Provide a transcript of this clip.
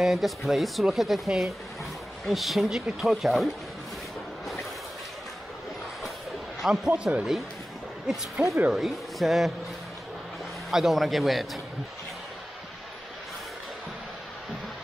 This place located in Shinjuku, Tokyo. Unfortunately, it's February, so I don't want to get wet.